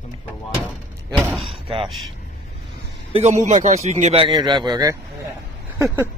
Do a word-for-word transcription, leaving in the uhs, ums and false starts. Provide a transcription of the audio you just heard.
For a while. Ugh, gosh. Let me go move my car so you can get back in your driveway, okay? Yeah.